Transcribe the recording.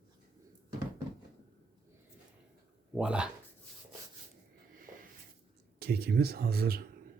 Voila. Kekimiz hazır.